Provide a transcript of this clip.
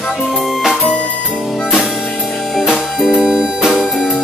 (no speech)